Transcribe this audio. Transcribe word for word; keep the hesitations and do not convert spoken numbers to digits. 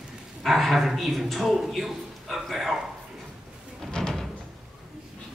I haven't even told you about.